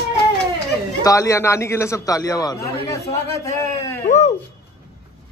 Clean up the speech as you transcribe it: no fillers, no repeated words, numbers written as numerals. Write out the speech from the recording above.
तालियां नानी के लिए, सब तालियां मार दो भाई। स्वागत है।